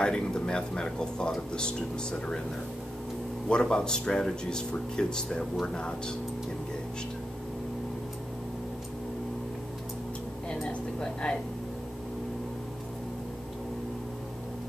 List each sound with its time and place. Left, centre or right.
0.0 s speech: centre
3.4 s speech: centre
11.2 s speech: centre